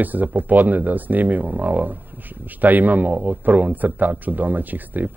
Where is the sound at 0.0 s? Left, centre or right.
Right.